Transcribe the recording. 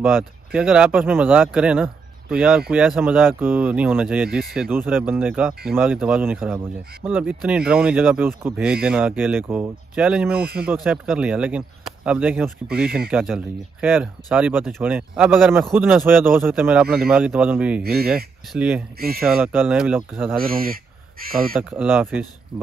बात कि अगर आपस में मजाक करें ना तो यार कोई ऐसा मजाक नहीं होना चाहिए जिससे दूसरे बंदे का दिमागी तवाज़ुन ही ख़राब हो जाए। मतलब इतनी डरावनी जगह पे उसको भेज देना अकेले को, चैलेंज में उसने तो एक्सेप्ट कर लिया, लेकिन अब देखें उसकी पोजीशन क्या चल रही है। खैर सारी बातें छोड़ें, अब अगर मैं खुद ना सोया तो हो सकता है मेरा अपना दिमागी तवाज़ुन भी हिल जाए। इसलिए इंशाअल्लाह कल नए व्लॉग के साथ हाजिर होंगे। कल तक अल्लाह हाफिज़।